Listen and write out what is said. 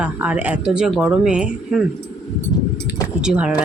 আর এত যে গরমে কিছু ভালো।